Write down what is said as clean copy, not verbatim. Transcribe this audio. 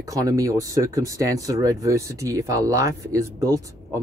Economy or circumstances or adversity, if our life is built on